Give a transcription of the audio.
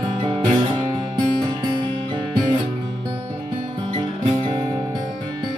(no speech)